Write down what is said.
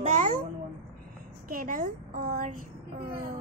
Cable और।